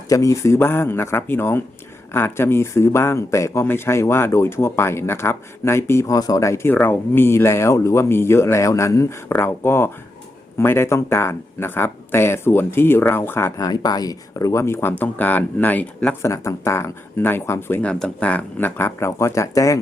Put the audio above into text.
จะมีซื้อบ้างนะครับพี่น้องอาจจะมีซื้อบ้างแต่ก็ไม่ใช่ว่าโดยทั่วไปนะครับ ในปีพศใดที่เรามีแล้วหรือว่ามีเยอะแล้วนั้น เราก็ ไม่ได้ต้องการนะครับ แต่ส่วนที่เราขาดหายไป หรือว่ามีความต้องการในลักษณะต่างๆ ในความสวยงามต่างๆนะครับ เราก็จะแจ้ง